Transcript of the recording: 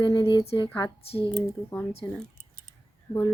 এনে দিয়েছে, খাচ্ছি, কিন্তু কমছে না। বলল।